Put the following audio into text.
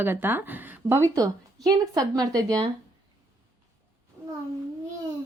ಸ್ವಾಗತ. ಭವಿತು, ಏನಕ್ಕೆ ಸದ್ದು ಮಾಡ್ತಾ ಇದ್ಯಾ? ಮಮ್ಮಿ.